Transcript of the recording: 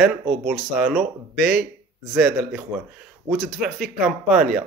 وبولسانو BZ الاخوان، وتدفع في كامبانيا.